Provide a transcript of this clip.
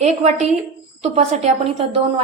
1 वाटी तुपासाठी आपण इथं 2